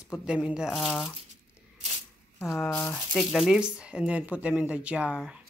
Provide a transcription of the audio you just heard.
Put them in the, take the leaves and then put them in the jar.